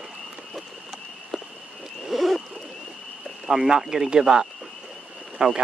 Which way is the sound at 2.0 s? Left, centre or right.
Centre.